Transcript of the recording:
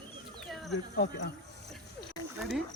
Okay, ആ, ready.